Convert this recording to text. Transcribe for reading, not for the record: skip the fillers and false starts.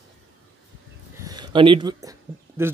And this